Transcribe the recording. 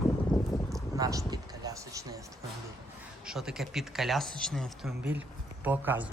Наш підколясочний автомобіль. Що таке підколясочний автомобіль? Показую.